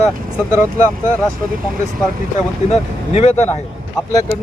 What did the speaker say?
संदर्भातलं आमचं राष्ट्रवादी काँग्रेस पार्टीच्या वतीनं निवेदन आहे आपल्याकडनं.